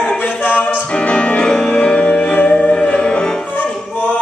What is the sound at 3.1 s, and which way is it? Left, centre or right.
Opera, centre.